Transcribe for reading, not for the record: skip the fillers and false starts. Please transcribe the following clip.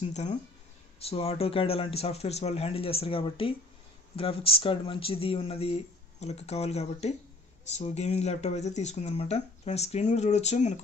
తను. So AutoCAD అలాంటి softwares వాళ్ళు హ్యాండిల్ చేస్తారు కాబట్టి గ్రాఫిక్స్ కార్డ్ మంచిది ఉన్నది వాళ్ళకి కావాలి కాబట్టి so gaming laptop అయితే తీసుకుందనమాట. ఫ్రెండ్స్, స్క్రీన్ కూడా చూడొచ్చు మనకు.